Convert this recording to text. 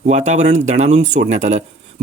वातावरण दणाणून सोडण्यात आलं.